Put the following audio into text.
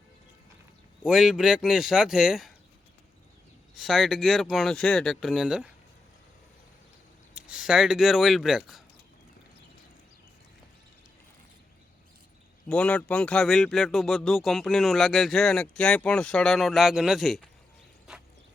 Oil બ્રેકની સાથે side ગેર પણ છે ટ્રેક્ટરની અંદર. Side gear, oil brake, bonnet, પંખા, વ્હીલ પ્લેટું બધું કંપનીનું લાગેલ છે અને ક્યાંય પણ સડાનો ડાઘ નથી.